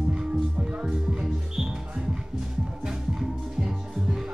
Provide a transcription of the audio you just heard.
Attention to the time. What's that? Attention to the